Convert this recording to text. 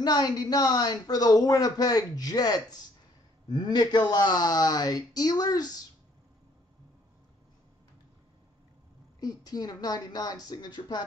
99 for the Winnipeg Jets, Nikolaj Ehlers. 18 of 99 signature patch.